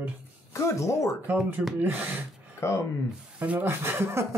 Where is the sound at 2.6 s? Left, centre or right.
Left.